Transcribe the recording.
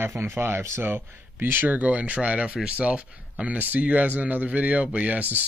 iPhone 5. So be sure to go ahead and try it out for yourself. I'm going to see you guys in another video, but yes, this is